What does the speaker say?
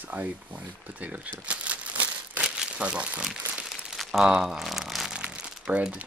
I wanted potato chips, so I bought some. Bread.